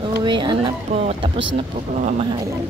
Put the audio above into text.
Uwian na po. Tapos na po pamamahayan.